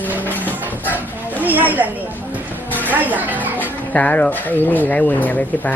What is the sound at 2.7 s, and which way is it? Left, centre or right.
Music, left.